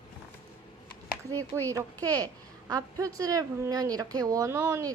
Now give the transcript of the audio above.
그리고 이렇게 앞표지를 보면 이렇게 워너원이.